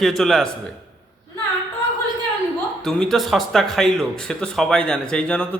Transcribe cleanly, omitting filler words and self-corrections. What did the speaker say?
খেয়ে চলে আসবে। না, টক হলে কেন নিব? তুমি তো সস্তা খাই লোক, সে তো সবাই জানে, সেই জন্য তো।